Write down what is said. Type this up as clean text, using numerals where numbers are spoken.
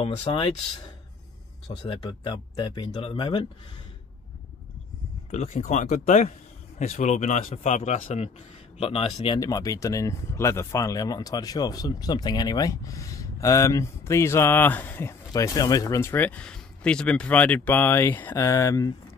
On the sides, so obviously they're being done at the moment, but looking quite good though. This will all be nice and fiberglass and look nice in the end. It might be done in leather finally, I'm not entirely sure. Something anyway. These are, basically I'm going to run through it. These have been provided by